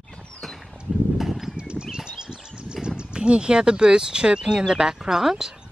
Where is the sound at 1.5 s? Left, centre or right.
Right.